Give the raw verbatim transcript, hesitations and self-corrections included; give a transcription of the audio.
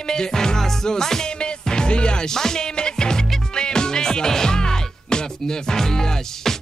D N A Sauce, V H, neuf neuf V H.